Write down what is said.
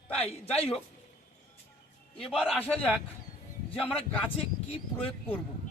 তাই যাই হোক, এবার আসা যাক যে আমরা গাছে কি প্রয়োগ করব।